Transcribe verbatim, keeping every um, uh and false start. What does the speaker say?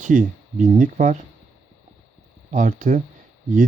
iki binlik var. Artı yedi.